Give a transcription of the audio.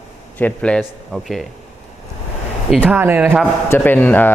Chest press โอเค อีกท่าหนึ่งนะครับจะเป็น